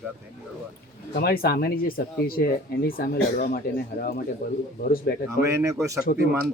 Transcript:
થઈને લડવાના. તમારી સામેની જે શક્તિ છે એની સામે લડવા માટે અને હરાવવા માટે ભરૂચ બેઠક અમે એને કોઈ શક્તિ માનતા.